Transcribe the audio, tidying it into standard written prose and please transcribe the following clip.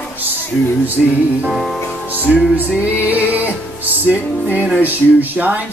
Susie, Susie, sitting in a shoe shine.